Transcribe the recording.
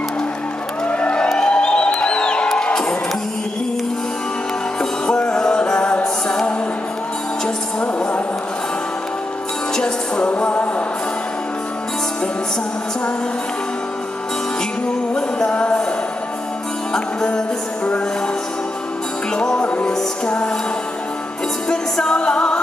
Can't we leave the world outside just for a while? Just for a while. Spend some time, you and I, under this bright, glorious sky. It's been so long.